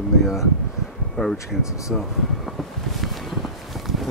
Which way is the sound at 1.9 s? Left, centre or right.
Centre.